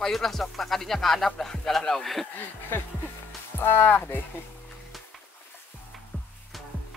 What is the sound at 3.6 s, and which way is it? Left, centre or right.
Speech, left.